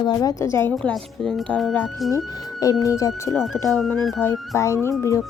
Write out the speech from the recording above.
বারবার। তো যাই হোক, লাস্ট পর্যন্ত আর রাখিনি, এমনিই যাচ্ছিলো, অতটাও মানে ভয় পায়নি, বিরক্ত।